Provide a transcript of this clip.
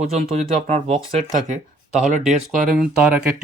পর্যন্ত যদি আপনার বক্স সেট থাকে, তাহলে 1.5 স্কোয়ার এমএম তার এক একটি।